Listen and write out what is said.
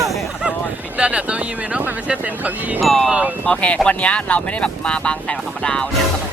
ขอโทษ เดี๋ยวจะมีเมนูมันไม่ใช่เต็นท์ค่ะพี่ อ๋อโอเค วันนี้เราไม่ได้แบบมาบางแสนแบบธรรมดาวันนี้เรามา